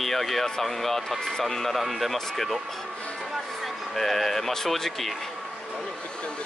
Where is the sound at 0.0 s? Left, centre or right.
Centre.